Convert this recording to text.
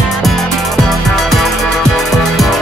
(no speech)